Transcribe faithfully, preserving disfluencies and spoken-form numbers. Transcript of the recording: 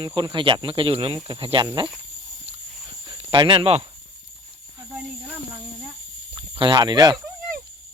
คนขยันมันก็อยู่นั้นมันก็ขยันนะ ไปนั่นบ่ ไปนี่ก็ล่ำลังอยู่เนี่ย ขยันนี่เด้อ